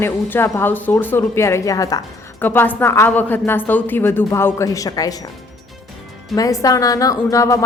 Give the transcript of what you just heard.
અને ઊંચા ભાવ 1600 રૂપિયા રહ્યા હતા. કપાસના આ વખતના સૌથી વધુ ભાવ કહી શકાય છે. મહેસાણાના ઉનાવા.